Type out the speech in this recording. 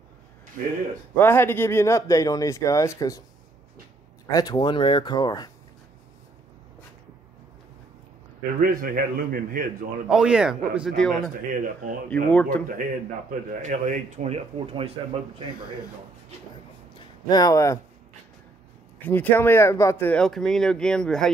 It is. Well, I had to give you an update on these guys because that's one rare car. It originally had aluminum heads on it. Oh, yeah. What was the deal on it? I messed the head up on it. You warped them? The head, and I put the LA 427 open chamber heads on it. Now, can you tell me about the El Camino again? How